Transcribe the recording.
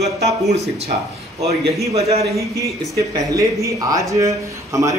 गुणवत्तापूर्ण शिक्षा। और यही वजह रही कि इसके पहले भी आज हमारे।